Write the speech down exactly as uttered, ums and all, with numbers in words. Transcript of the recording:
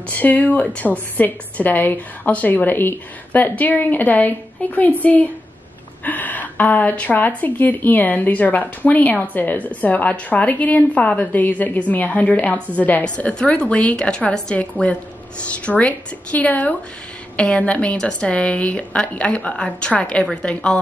Two till six today. I'll show you what I eat. But during a day, hey Quincy, I try to get in, these are about twenty ounces. So I try to get in five of these. That gives me a hundred ounces a day. So through the week, I try to stick with strict keto, and that means I stay, I, I, I track everything, all